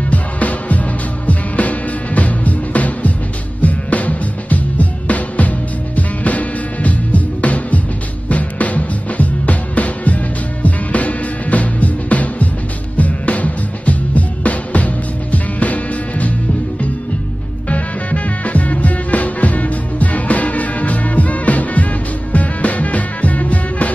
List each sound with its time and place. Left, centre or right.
0.1 s music: left
17.6 s music: left